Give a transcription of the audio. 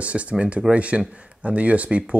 System integration and the USB port.